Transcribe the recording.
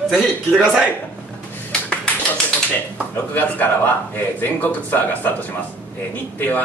ぜひ聴いてください。そして6月からは、全国ツアーがスタートします。日程は。